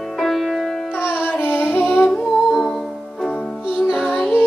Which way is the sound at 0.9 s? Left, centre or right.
Centre.